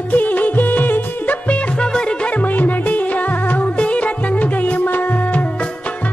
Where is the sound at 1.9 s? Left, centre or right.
Centre.